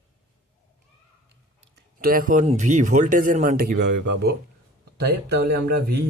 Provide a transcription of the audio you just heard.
তো এখন ভি ভোল্টেজের মানটা কিভাবে পাবো? তাহলে আমরা ভি।